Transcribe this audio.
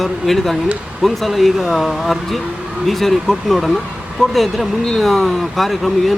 ಹೇಳಿದಂಗೆ ಒಂದು ಸಲ ಈಗ ಅರ್ಜಿ DC ಅವರಿಗೆ ಕೊಟ್ಟು ನೋಡೋಣ, ಕೊಡದೇ ಇದ್ದರೆ ಮುಂದಿನ ಕಾರ್ಯಕ್ರಮ ಏನು.